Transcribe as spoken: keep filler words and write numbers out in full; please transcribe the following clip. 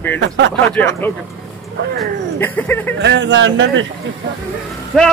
उसके बाद जो हम लोग।